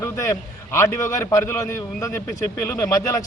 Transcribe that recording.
అడిగితే ఆర్డీఓ గారి పరిధిలో ఉందని చెప్పి మేము మధ్యలో.